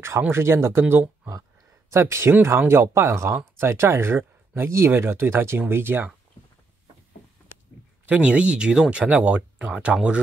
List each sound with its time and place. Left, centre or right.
0.3 s speech: right
1.9 s speech: right
8.1 s speech: centre